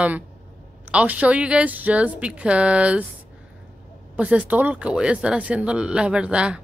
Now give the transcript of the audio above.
I'll show you guys just because, pues es todo lo que voy a estar haciendo, la verdad.